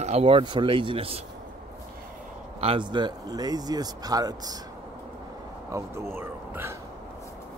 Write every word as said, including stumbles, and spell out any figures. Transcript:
Award for laziness as the laziest parrots of the world.